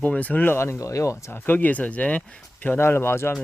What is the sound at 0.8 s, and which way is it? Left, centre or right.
Speech, left.